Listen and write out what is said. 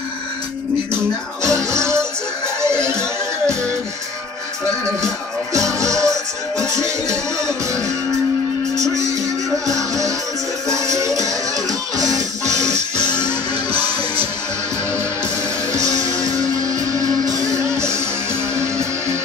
Need 'em now. Anyhow, treat me good, treat me right.